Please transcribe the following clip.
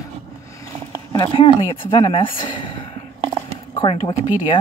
And apparently it's venomous, according to Wikipedia.